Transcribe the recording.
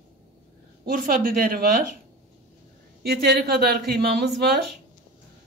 Urfa biberi var. Yeteri kadar kıymamız var.